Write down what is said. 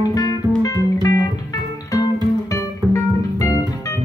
(no speech)